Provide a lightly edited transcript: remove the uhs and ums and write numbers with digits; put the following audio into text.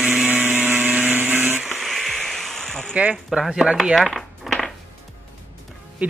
Oke, berhasil lagi ya.